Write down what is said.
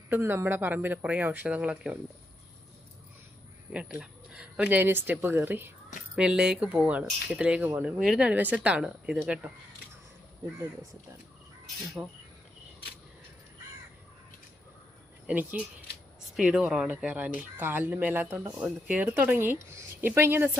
നമ്മുടെ പറമ്പിൽ കുറേ ഔഷധങ്ങളൊക്കെ ഉണ്ട് കേട്ടില്ല. അപ്പോൾ ഞാൻ ഈ സ്റ്റെപ്പ് കയറി മേളിലേക്ക് പോവാണ്, വീട്ടിലേക്ക് പോവാണ്. വീടിന്റെ അടിവശത്താണ് ഇത് കേട്ടോ, വീടിന്റെ അടിവശത്താണ്. അപ്പോൾ എനിക്ക് സ്പീഡ് കുറവാണ് കയറാനേ, കാലിന് മേലാത്തതുകൊണ്ട് കയറി തുടങ്ങി. ഇപ്പം ഇങ്ങനെ.